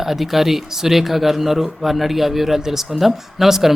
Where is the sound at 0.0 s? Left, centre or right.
Centre.